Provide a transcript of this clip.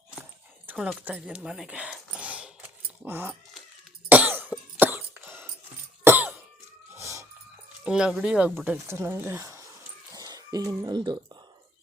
ಎತ್ಕೊಂಡು ಹೋಗ್ತಾ ಇದ್ದೀನಿ ಮನೆಗೆ. ನೆಗಡಿ ಆಗ್ಬಿಟ್ಟೈತೆ ನನಗೆ. ಇನ್ನೊಂದು.